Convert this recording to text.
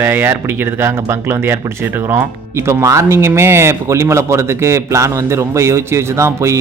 ஏர் பிடிக்கிறதுக்காக அங்கே பங்க்கில் வந்து ஏர் பிடிச்சிட்டு இருக்கிறோம். இப்போ மார்னிங்குமே இப்போ கொல்லிமலை போகிறதுக்கு பிளான் வந்து ரொம்ப யோசிச்சு யோசிச்சு தான் போய்.